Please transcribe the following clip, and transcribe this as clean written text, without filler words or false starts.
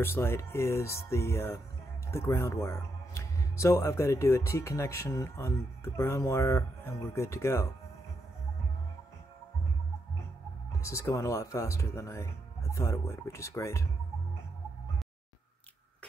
Light is the ground wire. So I've got to do a T connection on the brown wire and we're good to go. This is going a lot faster than I thought it would, which is great.